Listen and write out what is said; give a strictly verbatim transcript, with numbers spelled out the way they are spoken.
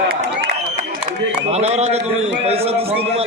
भानावर का तुम्ही? पैसा दिसतो तुम्हाला.